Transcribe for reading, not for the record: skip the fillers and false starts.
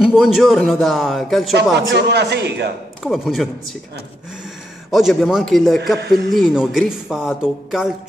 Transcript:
Buongiorno da Calcio Pazzo. Buongiorno una sega. Come buongiorno una sega? Oggi abbiamo anche il cappellino griffato Calcio.